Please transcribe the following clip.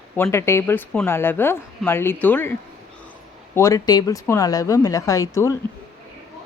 1.5 table spoon அளவு மல்லித்தூள், 1 table spoon அளவு மிளகாய்த்தூள்.